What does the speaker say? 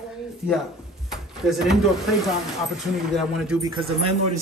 Yeah. There's an indoor playground opportunity that I want to do because the landlord is.